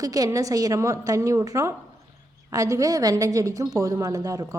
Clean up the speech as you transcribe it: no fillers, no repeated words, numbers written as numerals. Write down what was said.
என்ன செய்கிறோமோ தண்ணி விட்றோம், அதுவே வெண்டை செடிக்கும் போதுமானதாக இருக்கும்.